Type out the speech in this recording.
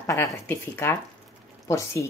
Para rectificar, por si